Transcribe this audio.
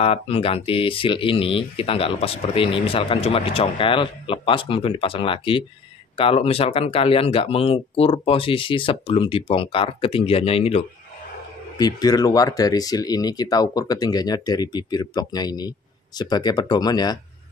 Mengganti seal ini kita nggak lepas seperti ini, misalkan cuma dicongkel, lepas, kemudian dipasang lagi. Kalau misalkan kalian nggak mengukur posisi sebelum dibongkar ketinggiannya ini loh, bibir luar dari seal ini kita ukur ketinggiannya dari bibir bloknya ini sebagai pedoman ya.